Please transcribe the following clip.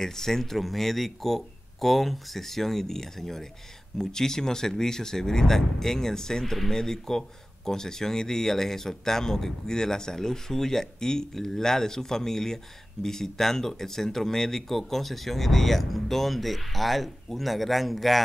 El Centro Médico Concepción y Díaz, señores. Muchísimos servicios se brindan en el Centro Médico Concepción y Díaz. Les exhortamos que cuide la salud suya y la de su familia visitando el Centro Médico Concepción y Díaz, donde hay una gran gama.